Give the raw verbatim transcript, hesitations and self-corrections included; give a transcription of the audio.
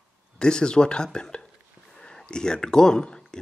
This is what happened. He had gone.